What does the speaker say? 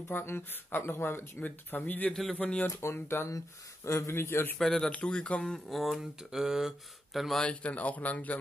Packen, hab nochmal mit Familie telefoniert und dann bin ich erst später dazugekommen und dann war ich dann auch langsam.